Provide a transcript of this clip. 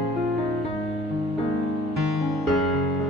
(no speech)